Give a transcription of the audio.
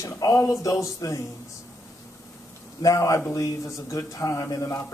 All of those things, now I believe is a good time and an opportunity.